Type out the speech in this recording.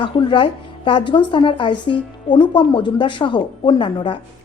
রাহুল রায়, রাজগঞ্জ থানার আইসি অনুপম মজুমদার সহ অন্যান্যরা।